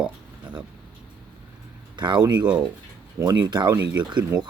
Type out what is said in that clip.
นะครับ เท้านี่ก็หัวนิ้วเท้านี่จะขึ้นหัว